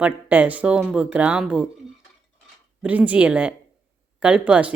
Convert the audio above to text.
பட்டை, சோம்பு, கிராம்பு, பிரிஞ்சி இலை, கல்பாசி.